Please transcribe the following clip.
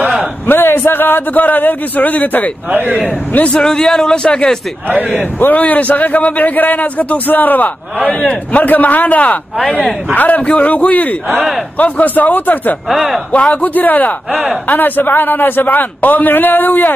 Madax Isaaqa hadda ka hor adeerkii Sacuudiga tagay. Nin Sacuudiyaan uu la sheekaystay. Wuxuu yidhi shaqo kama bixi karaa, inaan iska tuugsadaan rabaa. Marka maxaan dhahaa? Carabkii wuxuu ku yidhi qof kastoo u tagta waxaa ku tidhaahdaa anaa shabcaan, anaa shabcaan, oo micnaheedu u yahay.